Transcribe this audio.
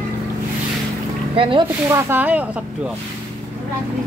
Kene yo tuku rasae kok sedot. Ora.